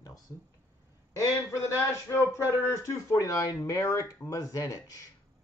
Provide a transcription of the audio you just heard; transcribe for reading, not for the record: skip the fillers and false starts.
Nelson. And for the Nashville Predators, 249, Marek Mazanec.